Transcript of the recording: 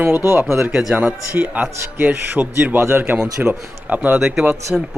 মতো আপনাদেরকে জানাচ্ছি আজকের সবজির বাজার কেমন ছিল। আপনারা দেখতে পাচ্ছেন।